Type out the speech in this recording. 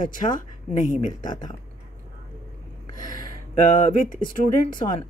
अच्छा नहीं मिलता था। With students on